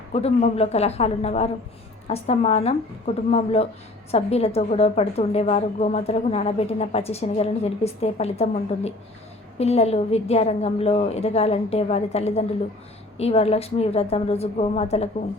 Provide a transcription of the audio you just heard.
కుటుంబంలో కలహాలున్నవారు, అస్తమానం కుటుంబంలో సభ్యులతో గొడవ పడుతూ ఉండేవారు గోమాతలకు నానబెట్టిన పచ్చి శనగలను తినిపిస్తే ఫలితం ఉంటుంది. పిల్లలు విద్యారంగంలో ఎదగాలంటే వారి తల్లిదండ్రులు ఈ వరలక్ష్మి వ్రతం రోజు గోమాతలకు.